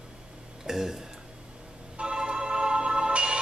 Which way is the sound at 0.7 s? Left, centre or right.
Centre.